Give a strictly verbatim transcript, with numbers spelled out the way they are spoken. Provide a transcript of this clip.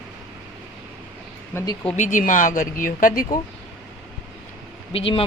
દીકો બીજી માં આગળ ગયો. કા દીકો? બીજી માં.